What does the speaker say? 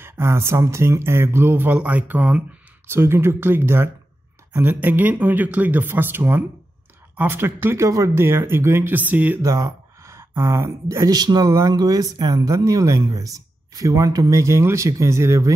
something, a global icon. So you're going to click that, and then again you're going to click the first one. After click over there, you're going to see the additional language and the new language. If you want to make English, you can easily bring.